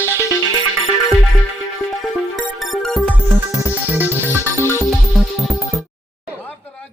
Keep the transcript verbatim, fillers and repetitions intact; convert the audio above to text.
భారత.